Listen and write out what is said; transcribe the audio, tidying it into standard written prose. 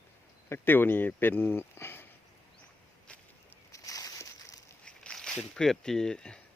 ผักติ้วนี่เป็น พืชที่